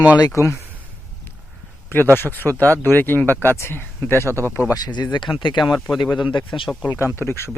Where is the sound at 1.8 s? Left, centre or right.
Left.